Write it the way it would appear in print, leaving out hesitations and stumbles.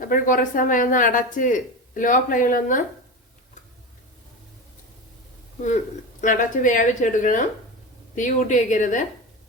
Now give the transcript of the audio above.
അപ്പോൾ കുറച്ച് സമയം ഒന്ന് അടച്ച് ലോ ഫ്ലെയിമിലൊന്ന് അടച്ച് വേവിച്ചെടുക്കണം. തീ കൂട്ടി വയ്ക്കരുത്.